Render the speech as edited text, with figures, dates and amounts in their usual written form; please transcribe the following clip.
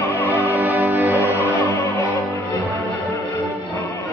(no speech)